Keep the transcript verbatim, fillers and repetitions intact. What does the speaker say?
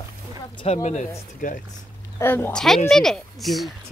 Ten minutes to get. Um, ten minutes? Give,